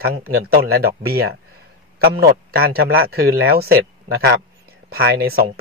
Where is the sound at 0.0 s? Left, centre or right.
Right.